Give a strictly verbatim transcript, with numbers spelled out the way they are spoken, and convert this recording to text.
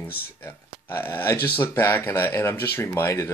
I, I just look back and I and I'm just reminded.